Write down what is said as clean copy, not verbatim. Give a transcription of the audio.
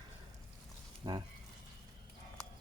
นะ